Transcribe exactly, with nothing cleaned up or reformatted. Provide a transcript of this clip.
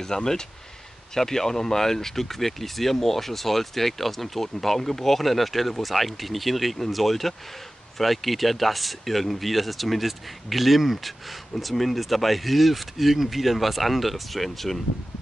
Gesammelt. Ich habe hier auch noch mal ein Stück wirklich sehr morsches Holz direkt aus einem toten Baum gebrochen, an der Stelle, wo es eigentlich nicht hinregnen sollte. Vielleicht geht ja das irgendwie, dass es zumindest glimmt und zumindest dabei hilft, irgendwie dann was anderes zu entzünden.